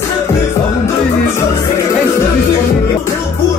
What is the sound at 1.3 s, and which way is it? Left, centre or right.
Music, left.